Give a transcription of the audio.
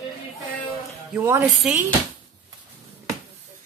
You want to see?